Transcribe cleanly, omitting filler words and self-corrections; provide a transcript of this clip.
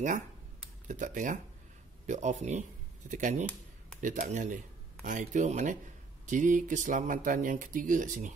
Tengah, letak tengah, dia off ni, kita tekan ni, dia tak menyala. Itu mana ciri keselamatan yang ketiga kat sini.